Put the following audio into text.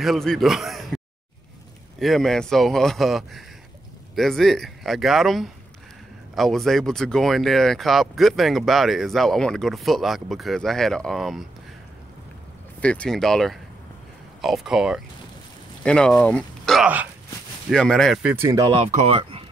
Hell is he doing? Yeah, man, so that's it. I got them. I was able to go in there and cop. Good thing about it is I wanted to go to Foot Locker because I had a $15 off card. And yeah, man, I had $15 off card.